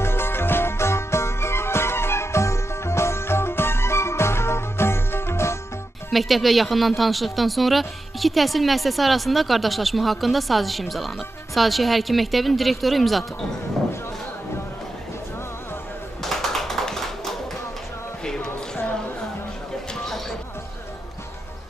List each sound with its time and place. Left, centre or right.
0.0 s music: left
6.1 s speech: centre
16.2 s tap: centre
18.2 s a sound: centre